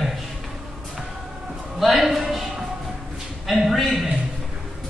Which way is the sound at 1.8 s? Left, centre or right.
Centre.